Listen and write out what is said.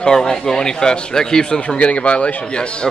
Car won't go any faster. That keeps them from getting a violation. Yes. Right?